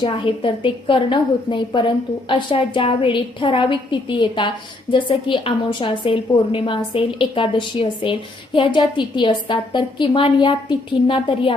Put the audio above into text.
आहे तर ते करणं होत नाही, परंतु अशा ज्यावेळी ठराविक तिथी येतात, जसं की अमावस्या असेल, पौर्णिमा असेल, एकादशी असेल, ह्या ज्या तिथी असतात तर किमान या तिथींना तरी.